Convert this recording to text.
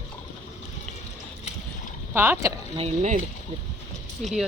பார்க்குறேன் நான் என்ன இது வீடியோ.